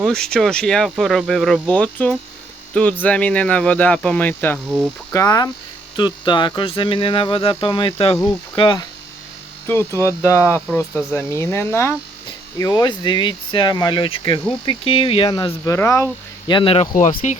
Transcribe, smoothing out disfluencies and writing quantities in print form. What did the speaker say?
Ну що ж, я поробив роботу. Тут замінена вода, помита губка. Тут також замінена вода, помита губка. Тут вода просто замінена. І ось дивіться, мальочки гупіків я назбирав. Я не рахував скільки.